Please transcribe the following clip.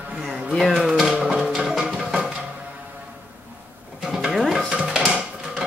Adiós. Adiós.